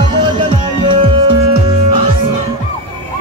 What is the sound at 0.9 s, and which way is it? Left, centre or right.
Music, centre.